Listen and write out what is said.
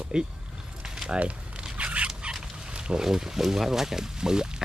Ý. Đây. Ôi, bự quá quá trời bự.